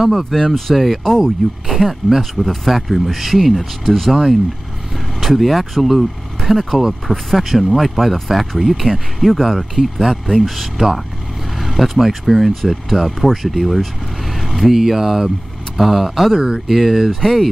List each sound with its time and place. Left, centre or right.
0.0 s speech: centre
0.3 s speech: centre
1.2 s speech: centre
14.4 s vehicle: centre
14.8 s speech: centre
16.3 s speech: centre
16.6 s speech: centre
17.2 s speech: centre